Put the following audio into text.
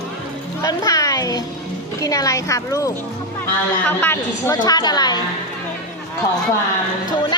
ต้นไผ่กินอะไรครับลูก เอาล่ะ ข้าวปั้นรสชาติอะไร ขอความ ทูน่า